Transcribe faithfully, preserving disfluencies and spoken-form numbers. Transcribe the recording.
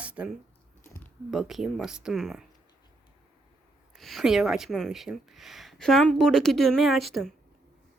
Bastım. Bakayım, bastım mı? Yok, açmamışım. Şu an buradaki düğmeyi açtım.